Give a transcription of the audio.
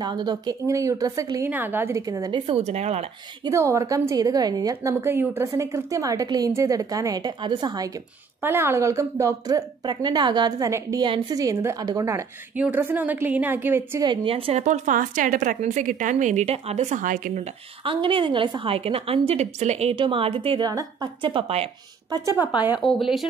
ഉണ്ടാകുന്നതൊക്കെ ഇങ്ങനെ uterus clean ആകാതിരിക്കുന്നതിൻ്റെ സൂചനകളാണ്. ഇത് ഓവർകം ചെയ്ത് കഴിഞ്ഞ് കഴിഞ്ഞാൽ നമുക്ക് യൂട്രസിനെ കൃത്യമായിട്ട് ക്ലീൻ ചെയ്തെടുക്കാനായിട്ട് അത് സഹായിക്കും. പല ആളുകൾക്കും ഡോക്ടർ പ്രഗ്നൻ്റ് ആകാതെ തന്നെ ഡിയാൻസ് ചെയ്യുന്നത് അതുകൊണ്ടാണ്. യൂട്രസിനെ ഒന്ന് ക്ലീൻ ആക്കി വെച്ച് കഴിഞ്ഞാൽ ചിലപ്പോൾ ഫാസ്റ്റായിട്ട് പ്രഗ്നൻസി കിട്ടാൻ വേണ്ടിയിട്ട് അത് സഹായിക്കുന്നുണ്ട്. അങ്ങനെ നിങ്ങളെ സഹായിക്കുന്ന 5 ടിപ്സിൽ ഏറ്റവും ആദ്യത്തേതാണ് പച്ച പപ്പായ. പച്ച പപ്പായ ഓവുലേഷൻ